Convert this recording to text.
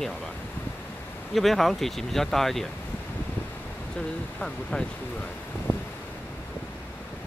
鸟吧，右边好像体型比较大一点，这个是看不太出来。